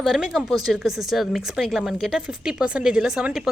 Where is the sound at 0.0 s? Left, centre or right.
Centre.